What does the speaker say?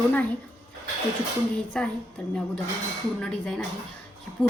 आहे तो चिटकून घ्यायचा आहे. तर मी अगोदर ही पूर्ण डिझाईन आहे ही पूर्ण.